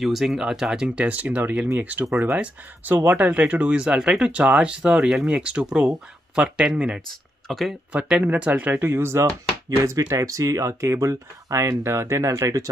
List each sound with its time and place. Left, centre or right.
0.0 s speech: centre
7.4 s speech: centre
8.2 s speech: right
8.8 s speech: right